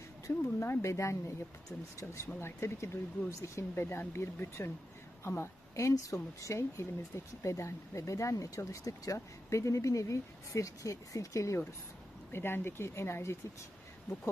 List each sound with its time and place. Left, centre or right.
0.3 s speech: left
12.3 s speech: left